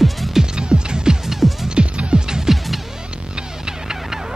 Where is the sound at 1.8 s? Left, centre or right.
Right.